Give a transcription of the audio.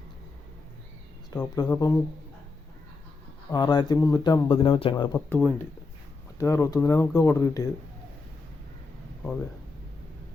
Stop loss അപ്പം 6350-നാണ് വെച്ചേക്കണത്, 10 point. മറ്റേ 61-നാണ് നമുക്ക് ഓർഡർ കിട്ടിയത്. ഓക്കെ.